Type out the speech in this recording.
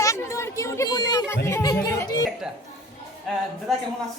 একদম কিউটি। একটা দাদা, কেমন আছো?